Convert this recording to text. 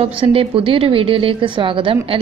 ഡ്രോപ്സിന്റെ പുതിയൊരു വീഡിയോയിലേക്ക് സ്വാഗതം.